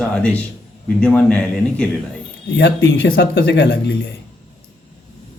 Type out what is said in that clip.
आदेश विद्यमान न्यायालयाने केलेला आहे. यात 307 कसे काय लागलेली आहे?